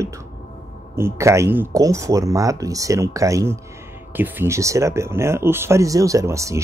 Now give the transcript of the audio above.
Um Caim conformado em ser um Caim que finge ser Abel, né? Os fariseus eram assim.